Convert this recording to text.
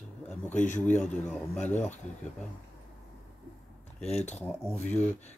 À me réjouir de leur malheur quelque part, et être envieux.